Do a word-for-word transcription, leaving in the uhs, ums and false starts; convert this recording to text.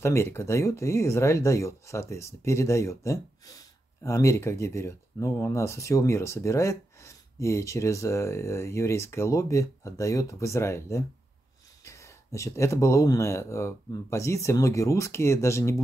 Америка дает, и Израиль дает, соответственно, передает, да? А Америка где берет? Ну, она со всего мира собирает и через э, еврейское лобби отдает в Израиль, да? Значит, это была умная э, позиция. Многие русские, даже не